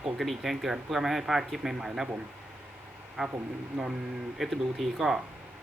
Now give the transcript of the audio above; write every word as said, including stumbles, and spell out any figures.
กดกระดิ่งแจ้งเตือนเพื่อไม่ให้พลาดคลิปใหม่ๆนะผม ครับผมนนท์ เอส ดับเบิลยู ที ก็